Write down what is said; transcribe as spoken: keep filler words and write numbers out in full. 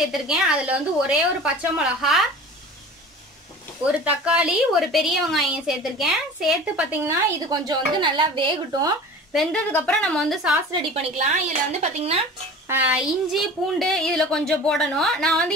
சேர்த்துருக்கேன். அதில் வந்து ஒரே ஒரு பச்சை மிளகா, ஒரு தக்காளி, ஒரு பெரிய வெங்காயம் சேர்த்துருக்கேன். சேர்த்து பார்த்தீங்கன்னா இது கொஞ்சம் வந்து நல்லா வேகட்டும். வெந்ததுக்கப்புறம் நம்ம வந்து சாஸ் ரெடி பண்ணிக்கலாம். இதில் வந்து பார்த்தீங்கன்னா இஞ்சி பூண்டு இதில் கொஞ்சம் போடணும். நான் வந்து